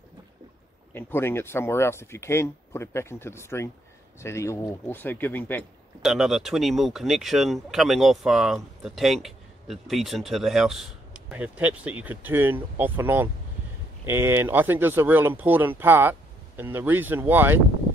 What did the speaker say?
And putting it somewhere else if you can, put it back into the stream so that you're also giving back. Another 20 mil connection coming off the tank that feeds into the house. I have taps that you could turn off and on, and I think this is a real important part, and the reason why.